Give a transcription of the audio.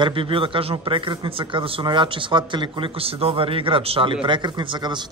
Derbi je bio, da kažemo, prekretnica kada su navijači shvatili koliko si dobar igrač, ali prekretnica kada su